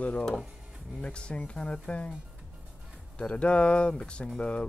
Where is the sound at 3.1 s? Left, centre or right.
Left.